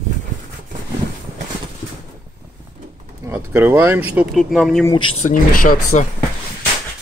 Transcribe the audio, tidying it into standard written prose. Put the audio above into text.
Открываем, чтоб тут нам не мучиться, не мешаться.